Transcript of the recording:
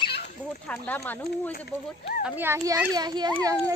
বহুত ঠাণ্ডা, মানুহো হৈছে বহুত। আমি আহি আহি আহি আহি আহি।